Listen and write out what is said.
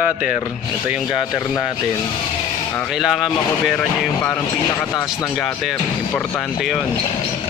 Gutter, ito yung gutter natin. Kailangan makubera nyo yung parang pinakataas ng gutter. Importante yon.